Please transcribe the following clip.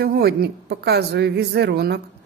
Сьогодні показую візерунок.